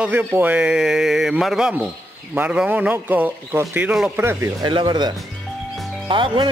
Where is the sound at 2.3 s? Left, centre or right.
Right.